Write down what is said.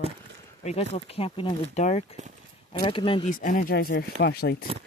Or you guys go camping in the dark, I recommend these Energizer flashlights.